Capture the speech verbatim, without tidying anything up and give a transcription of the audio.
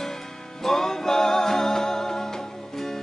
Mova.